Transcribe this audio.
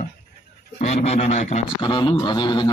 పేరు పేరున నాయకు నమస్కారాలు. అదేవిధంగా.